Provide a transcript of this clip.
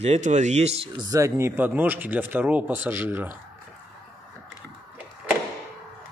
Для этого есть задние подножки для второго пассажира.